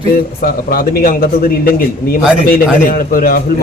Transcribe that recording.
പ്രാഥമിക അംഗത്വത്തിൽ ഇല്ലെങ്കിൽ നിയമസഭയിൽ എങ്ങനെയാണ് ഇപ്പോൾ രാഹുൽ?